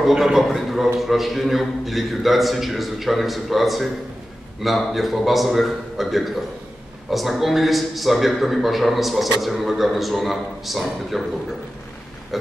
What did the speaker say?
Работа по предотвращению и ликвидации чрезвычайных ситуаций на нефтебазовых объектах. Ознакомились с объектами пожарно-спасательного гарнизона Санкт-Петербурга.